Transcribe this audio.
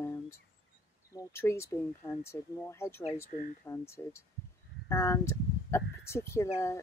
More trees being planted, more hedgerows being planted, and a particular